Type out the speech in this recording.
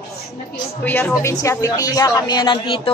Kuya Robin, si Ate Pia, kami na nandito.